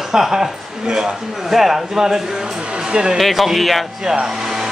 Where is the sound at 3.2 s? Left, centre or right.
Centre.